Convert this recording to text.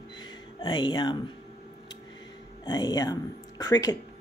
A Cricut.